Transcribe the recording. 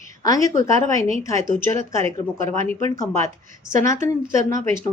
આ અંગે કોઈ કાર્યવાહી નહીં થાય તો જલદ કાર્યક્રમો કરવાની પણ ખંભાત સનાતન હિન્દુ ધર્મના વૈષ્ણવ.